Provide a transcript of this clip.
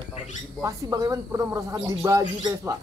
Pasti Bang Eman pernah merasakan dibagi Vespa.